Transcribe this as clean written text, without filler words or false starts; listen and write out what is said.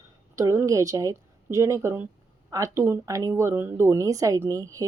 तळून घ्यायचे आहेत, जेणेकरून आतून आणि वरून दोन्ही साईडनी हे.